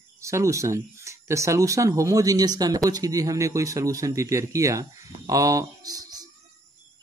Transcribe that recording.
Solution. तो solution homogeneous का suppose कीजिए हमने कोई सोल्यूशन प्रिपेयर किया और।